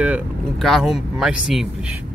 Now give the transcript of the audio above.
um carro mais simples.